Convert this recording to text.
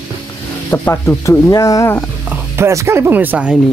Tempat duduknya banyak sekali pemirsa ini.